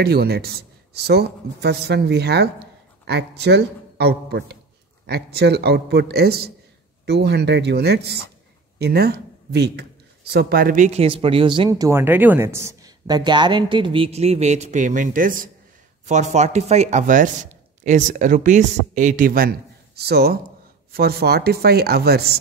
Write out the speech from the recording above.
Units. So first one we have actual output. Actual output is 200 units in a week. So per week he is producing 200 units. The guaranteed weekly wage payment is for 45 hours is rupees 81. So for 45 hours,